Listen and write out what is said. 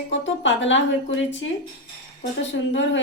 কত পাতলা হয়ে করেছি, কত সুন্দর হয়ে।